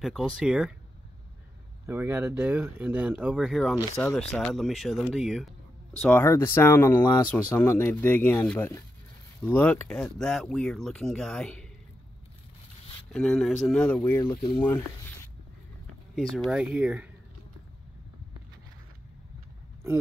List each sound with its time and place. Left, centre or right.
0.0 s speech: centre
1.9 s speech: centre
13.1 s speech: centre
14.3 s speech: left
16.4 s speech: centre